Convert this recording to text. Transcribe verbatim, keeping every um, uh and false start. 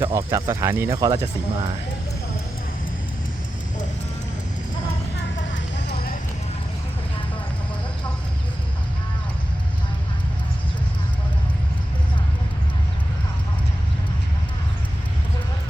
จะออกจากสถานีนครราชสีมา